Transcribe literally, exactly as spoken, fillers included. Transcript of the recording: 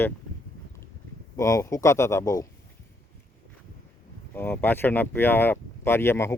સુકાતા હતા બહુ, પાછળના પારિયામાં.